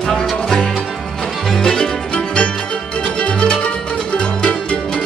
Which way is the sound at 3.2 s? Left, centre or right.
Left.